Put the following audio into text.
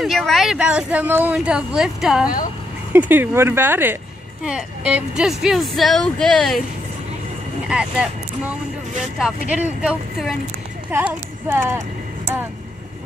You're right about the moment of liftoff. What about it? It just feels so good at that moment of liftoff. We didn't go through any clouds, but.